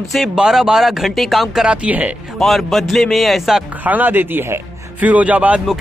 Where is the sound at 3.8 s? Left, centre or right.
Right.